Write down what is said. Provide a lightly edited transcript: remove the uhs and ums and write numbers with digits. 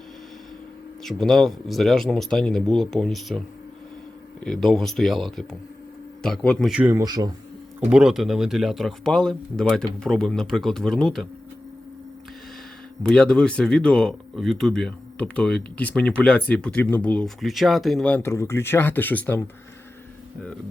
Щоб вона в зарядженому стані не була повністю і довго стояла, типу. Так, от ми чуємо, що обороти на вентиляторах впали. Давайте попробуємо, наприклад, вернути. Бо я дивився відео в Ютубі, тобто якісь маніпуляції потрібно було включати інвертор, виключати щось там.